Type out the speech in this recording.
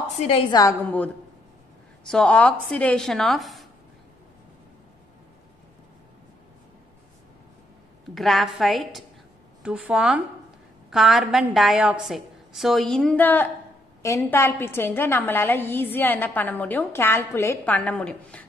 Oxidise ஆகும்போது, so oxidation of graphite to form carbon dioxide. So இந்த enthalpy சேஞ்சை நம்மளால ஈஸியாக என்ன பண்ண முடியும், கால்குலேட் பண்ண முடியும்.